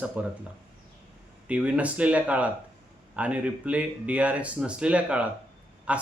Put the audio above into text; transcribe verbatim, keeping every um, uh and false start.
परतला. T V नसलेल्या काळात आणि replay D R S नसलेल्या काळात.